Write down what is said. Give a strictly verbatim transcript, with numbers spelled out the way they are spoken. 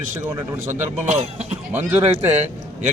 మినిస్టర్గా ఉన్నటువంటి సందర్భంలో మంజూరైతే.